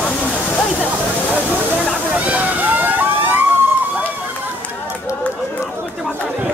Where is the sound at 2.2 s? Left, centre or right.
Right.